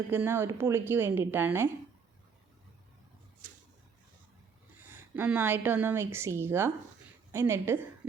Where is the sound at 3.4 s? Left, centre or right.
Right.